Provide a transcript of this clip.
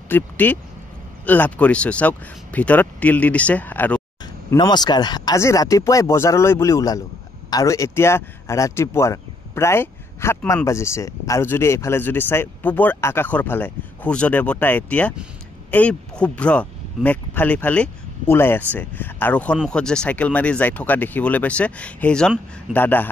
তৃপ্তি লাভ কৰিছোঁ। চাওক, ভিতৰত তিল দি দিছে। আৰু নমস্কাৰ, আজি ৰাতিপুৱাই বজাৰলৈ বুলি ওলালোঁ আৰু এতিয়া ৰাতিপুৱাৰ প্ৰায় 7মান বাজিছে। আৰু যদি এইফালে যদি চাই পূবৰ আকাশৰ ফালে সূৰ্য দেৱতা এতিয়া এই শুভ্ৰ মেঘ ফালি ফালি ওলাই আছে। আৰু সন্মুখত যে চাইকেল মাৰি যাই থকা দেখিবলৈ পাইছে সেইজন দাদা।